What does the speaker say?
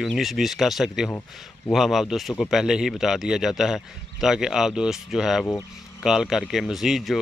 19-20 कर सकते हो, वो हम आप दोस्तों को पहले ही बता दिया जाता है, ताकि आप दोस्त जो है वो कॉल करके मज़ीद जो।